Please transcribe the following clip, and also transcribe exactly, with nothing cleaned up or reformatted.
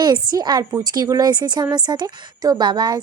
এসেছি আর পুচকিগুলো এসেছে আমার সাথে। তো বাবা।